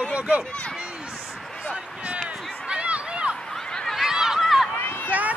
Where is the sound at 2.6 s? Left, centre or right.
Right.